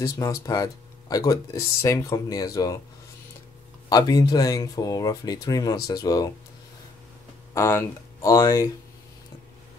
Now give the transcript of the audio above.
This mouse pad, I got the same company as well. I've been playing for roughly 3 months as well, and I